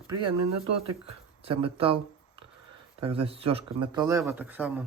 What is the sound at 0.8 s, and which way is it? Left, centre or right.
Speech, centre.